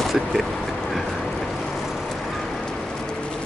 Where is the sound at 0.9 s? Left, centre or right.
Centre.